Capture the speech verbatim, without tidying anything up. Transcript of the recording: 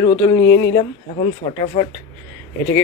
বোতল নিয়ে নিলাম, এখন ফটাফট এটাকে।